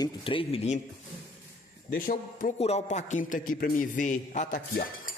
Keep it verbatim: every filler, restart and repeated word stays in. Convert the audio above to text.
três milímetros. Deixa eu procurar o paquímetro aqui pra me ver. Ah, tá aqui, ó.